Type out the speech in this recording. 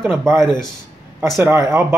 Gonna buy this. I said, all right, I'll buy.